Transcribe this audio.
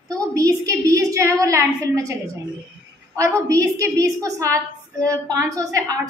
तो वो 20 के 20 जो है वो लैंडफिल में चले जाएंगे और वो 20 के 20 को 500 से 800।